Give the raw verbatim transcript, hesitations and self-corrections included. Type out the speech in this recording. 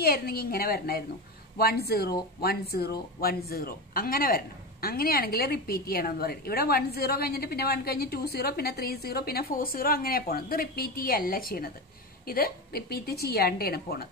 ആയിരുന്നെങ്കിൽ ഇങ്ങനെ വരണമായിരുന്നു, one zero one zero one zero അങ്ങനെ വരണം. അങ്ങനെയാണെങ്കിൽ റിപ്പീറ്റ് ചെയ്യണമെന്ന് പറയും. ഇവിടെ വൺ സീറോ കഴിഞ്ഞിട്ട് പിന്നെ വൺ കഴിഞ്ഞ് ടു സീറോ, പിന്നെ ത്രീ സീറോ, പിന്നെ ഫോർ സീറോ അങ്ങനെ പോകണം. ഇത് റിപ്പീറ്റ് ചെയ്യല്ല ചെയ്യണത്, ഇത് റിപ്പീറ്റ് ചെയ്യാണ്ടാണ് പോണത്.